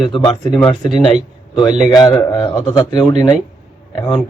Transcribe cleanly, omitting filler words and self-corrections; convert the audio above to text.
যেহেতু ভার্সিটি মার্সিটি নাই, তো এর লেগে আর অত যাত্রী উঠি নাই। এখন।